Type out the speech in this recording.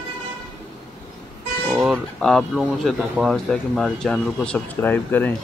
और आप लोगों से दरख्वास्त है कि हमारे चैनल को सब्सक्राइब करें।